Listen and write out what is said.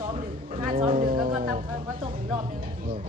ซ้อมดึก ถ้าซ้อมดึกแล้วก็ตั้งข้าวต้มอีกรอบนึง เออ